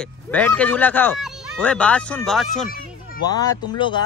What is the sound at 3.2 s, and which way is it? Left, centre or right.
Speech, centre.